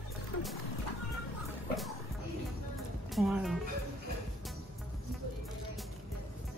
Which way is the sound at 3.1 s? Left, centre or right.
Centre.